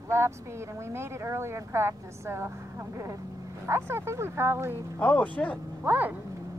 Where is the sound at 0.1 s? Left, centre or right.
Right.